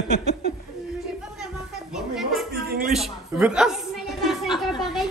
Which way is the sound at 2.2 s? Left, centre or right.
Centre.